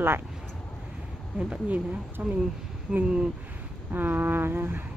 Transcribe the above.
Lạnh. Đấy, bạn nhìn thấy cho mình.